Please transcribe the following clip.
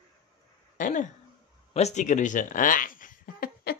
હે ને? મસ્તી કરવી છે. હા.